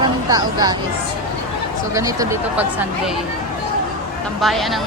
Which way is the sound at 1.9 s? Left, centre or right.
Centre.